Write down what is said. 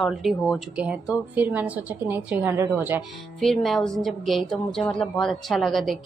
Already हो चुके हैं। तो फिर मैंने सोचा कि नहीं 300 हो जाए। फिर मैं उस दिन जब गई तो मुझे मतलब बहुत अच्छा लगा देख।